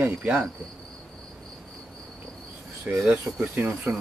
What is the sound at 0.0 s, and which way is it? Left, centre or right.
Speech, right.